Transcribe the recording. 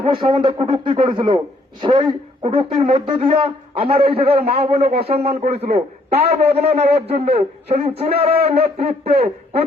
সম্বন্ধে কটূক্তি করেছিল। সেই কটূক্তির মধ্য দিয়া আমার এই জায়গার মা বোনকে অসম্মান করেছিল। তার বদলা নেওয়ার জন্য সেদিন চীনারায়ের নেতৃত্বে।